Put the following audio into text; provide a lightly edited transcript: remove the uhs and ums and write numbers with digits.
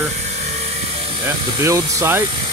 At the build site.